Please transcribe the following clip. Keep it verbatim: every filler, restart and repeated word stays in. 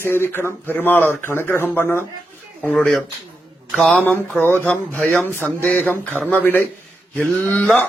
சேவிக்கணும். பெருமாள் அவருக்கு அனுகிரகம் பண்ணணும். உங்களுடைய காமம், குரோதம், பயம், சந்தேகம், கர்மவினை எல்லாம்.